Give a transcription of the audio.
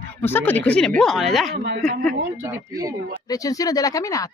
Un sacco di cosine buone, dai. Ma avevamo molto di più. Recensione della camminata.